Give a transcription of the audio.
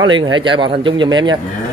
Liên hệ chạy bò Thành Trung giùm em nha.